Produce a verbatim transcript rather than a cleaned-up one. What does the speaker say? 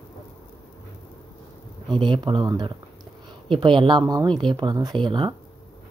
இதே போல் வந்துடும். இப்போ எல்லா மாவும் இதே போல் தான் செய்யலாம்.